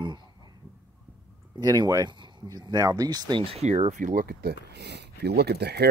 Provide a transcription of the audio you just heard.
Anyway, now these things here, if you look at the hair.